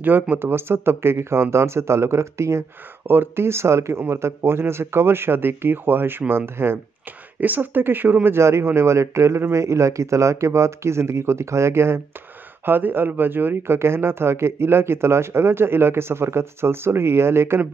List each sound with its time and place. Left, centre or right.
0.0 s speech: right
12.6 s speech: right